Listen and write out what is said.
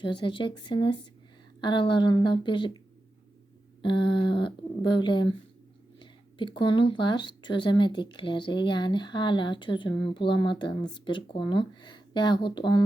Çözeceksiniz. Aralarında bir böyle bir konu var çözemedikleri, yani hala çözümü bulamadığınız bir konu veyahut.